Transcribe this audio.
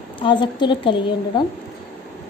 ఆసక్తులు కలిగి ఉండడం.